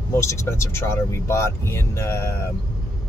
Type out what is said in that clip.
Most expensive trotter we bought in.